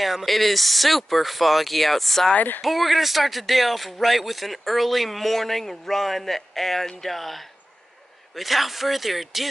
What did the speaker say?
It is super foggy outside, but we're gonna start the day off right with an early morning run, and without further ado,